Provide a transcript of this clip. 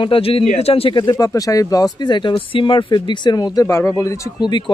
ওটা যদি নিতে চান সেক্ষেত্রে আপনার শাড়ির ব্লাউজ পিস, এটা হলো সিমার ফেব্রিক্সের মধ্যে, বারবার বলে দিচ্ছি খুবই।